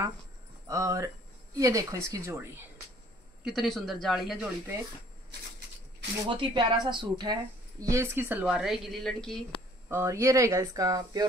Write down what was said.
और ये देखो इसकी जोड़ी, कितनी सुंदर जाली है जोड़ी पे, बहुत ही प्यारा सा सूट है। ये इसकी सलवार रहेगी लीलन की, और ये रहेगा इसका प्योर।